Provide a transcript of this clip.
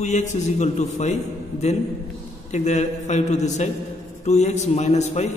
2x is equal to 5, then take the 5 to this side, 2x minus 5.